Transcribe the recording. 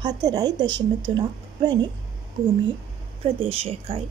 4.3ක් වැනි භූමි ප්‍රදේශයකයි.